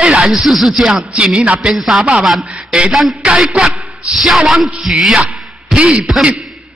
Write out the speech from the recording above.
然是这样，一年若编300万，会当解决消防局啊，屁喷。